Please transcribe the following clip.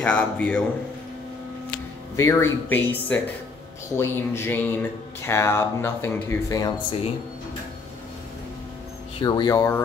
Cab view. Very basic, plain Jane cab, nothing too fancy. Here we are.